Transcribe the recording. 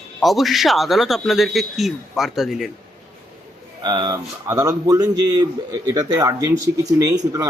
অবশেষে আদালত আপনাদেরকে কি বার্তা দিলেন? আদালত বললেন যে এটাতে আর্জেন্সি কিছু নেই, সুতরাং।